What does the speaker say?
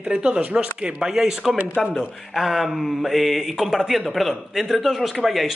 Entre todos los que vayáis comentando y compartiendo, perdón, entre todos los que vayáis